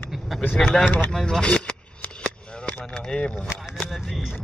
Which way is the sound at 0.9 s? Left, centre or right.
Left.